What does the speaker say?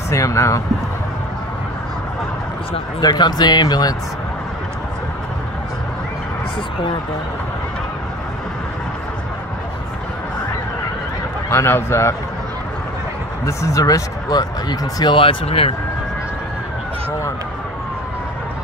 See him now. He's not moving. There comes the ambulance. This is horrible. I know, Zach. This is the risk. Look, you can see the lights from here. Hold on.